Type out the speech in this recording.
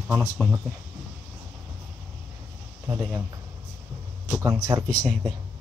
Panas banget ya. Itu ada yang tukang servisnya itu.